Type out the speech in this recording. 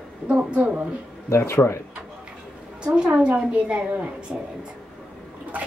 Don't do them. That's right. Sometimes I would do that on accident.